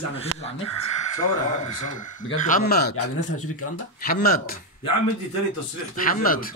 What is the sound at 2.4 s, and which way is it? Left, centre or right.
Speech, left.